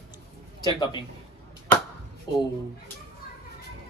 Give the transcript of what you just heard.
Check the ping. Oh.